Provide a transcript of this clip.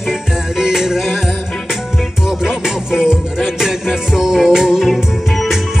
Elérem, a gramofon recsegve szól.